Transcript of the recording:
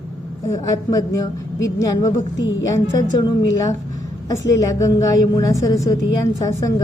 आत्मज्ञ, विज्ञान व भक्ती यांचाच जणू मिलाफ असलेल्या गंगा, यमुना, सरस्वती यांचा संगम.